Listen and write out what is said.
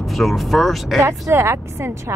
So the first That's the accent.